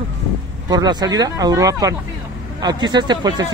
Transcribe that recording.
Por la salida a Uruapan. Aquí está este puestecito.